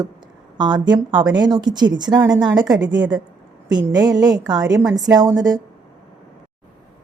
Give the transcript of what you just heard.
ആദ്യം അവനെ നോക്കി ചിരിച്ചതാണെന്നാണ് കരുതിയത്. പിന്നെയല്ലേ കാര്യം മനസ്സിലാവുന്നത്.